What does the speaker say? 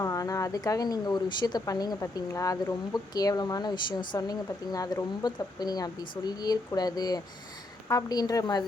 ஆனால் அதுக்காக நீங்கள் ஒரு விஷயத்த பண்ணீங்க பார்த்தீங்களா, அது ரொம்ப கேவலமான விஷயம் சொன்னீங்க பார்த்தீங்களா, அது ரொம்ப தப்பு, நீங்கள் அப்படி சொல்லியே கூடாது அப்படின்ற மாதிரி.